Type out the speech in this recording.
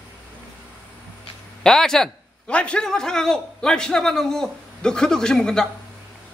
Action. लायफिन नोङो थाखाखौ लायफिनाबा नोंखौ दोखो दोखोसो मोनगोन दा।